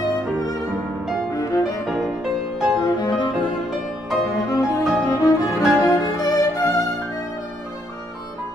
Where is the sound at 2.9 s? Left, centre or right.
Left.